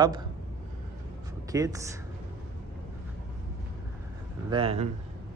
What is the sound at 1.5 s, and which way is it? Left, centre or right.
Speech, centre.